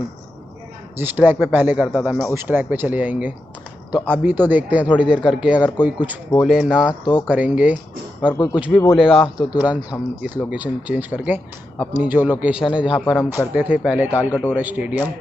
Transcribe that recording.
जिस ट्रैक पे पहले करता था मैं उस ट्रैक पे चले जाएंगे। तो अभी तो देखते हैं थोड़ी देर करके, अगर कोई कुछ बोले ना तो करेंगे, अगर कोई कुछ भी बोलेगा तो तुरंत हम इस लोकेशन चेंज करके अपनी जो लोकेशन है जहाँ पर हम करते थे पहले तालकटोरा स्टेडियम।